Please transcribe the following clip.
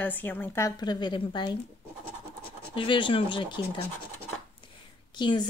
Assim aumentado para verem bem. Vamos ver os números aqui então. 15.